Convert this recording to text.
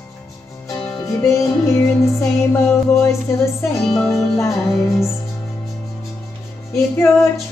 If you've been hearing the same old voice tell the same old lies, if you're